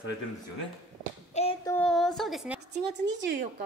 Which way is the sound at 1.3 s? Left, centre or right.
Left.